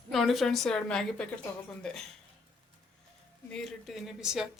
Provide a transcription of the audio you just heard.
ನೋಡಿ ಫ್ರೆಂಡ್ಸ್, ಎರಡು Maggi packet ತೊಗೊಬಂದೆ. ನೀರಿಟ್ಟಿದ್ದೀನಿ, ಬಿಸಿ ಆಗ್ತಾ.